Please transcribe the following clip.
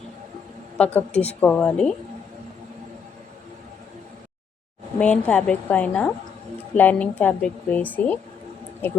పక్కకు తీసుకోవాలి. Main fabric పైన లైనింగ్ ఫ్యాబ్రిక్ వేసి.